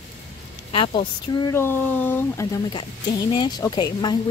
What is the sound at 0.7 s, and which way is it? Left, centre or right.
Speech, left.